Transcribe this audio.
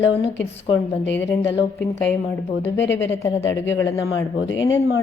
ಎಲ್ಲವನ್ನು ಕಿತ್ಸ್ಕೊಂಡು ಬಂದೆ. ಇದರಿಂದೆಲ್ಲ ಉಪ್ಪಿನಕಾಯಿ ಮಾಡ್ಬೋದು, ಬೇರೆ ಬೇರೆ ಥರದ ಅಡುಗೆಗಳನ್ನು ಮಾಡ್ಬೋದು. ಏನೇನು.